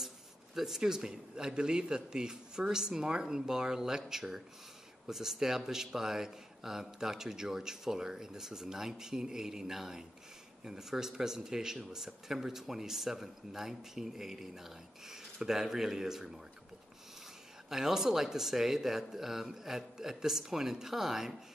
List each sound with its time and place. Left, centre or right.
0.6 s a man's voice: centre
17.6 s a man's voice: centre